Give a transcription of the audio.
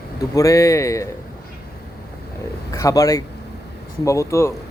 দুপুরে খাবারে সম্ভবত।